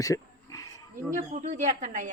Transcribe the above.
Ninne photo చేస్తున్నాయా.